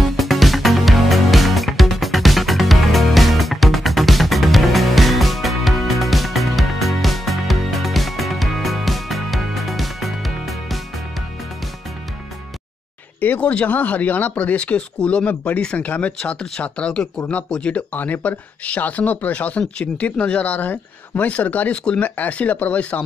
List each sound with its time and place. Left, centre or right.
0.1 s music: centre
13.2 s speech: left